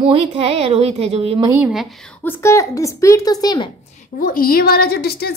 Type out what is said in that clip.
मोहित है या रोहित है, जो ये महिम है, उसका स्पीड तो सेम है, वो ये वाला जो डिस्टेंस।